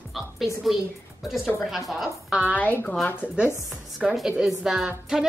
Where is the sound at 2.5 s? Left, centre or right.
Left.